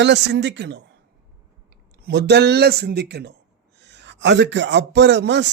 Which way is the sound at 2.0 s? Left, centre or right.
Right.